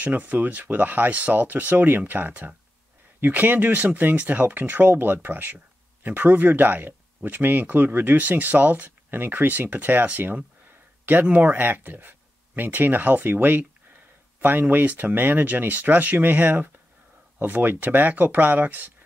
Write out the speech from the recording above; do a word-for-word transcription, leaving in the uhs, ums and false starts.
Of foods with a high salt or sodium content. You can do some things to help control blood pressure. Improve your diet, which may include reducing salt and increasing potassium. Get more active. Maintain a healthy weight. Find ways to manage any stress you may have. Avoid tobacco products.